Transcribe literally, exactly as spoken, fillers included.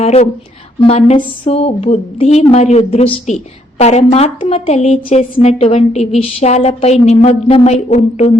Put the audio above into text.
మనస్సు, బుద్ధి మరియు దృష్టి పరమాత్మ తెలియచేసినటువంటి విషయాలపై నిమగ్నమై ఉంటుంది.